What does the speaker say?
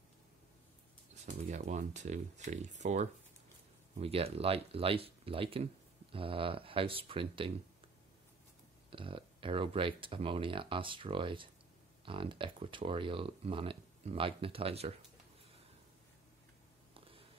So we get 1, 2, 3, 4. We get lichen, house printing, aerobraked ammonia asteroid, and equatorial magnetizer.